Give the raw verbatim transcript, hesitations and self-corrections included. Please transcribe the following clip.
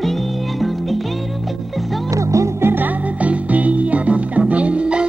Nos dijeron que un tesoro enterrado existía. También.